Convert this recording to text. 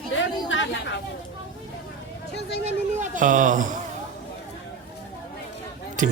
အာဒီ